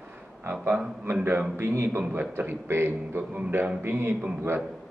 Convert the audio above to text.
Apa, mendampingi pembuat ceriping, untuk mendampingi pembuat.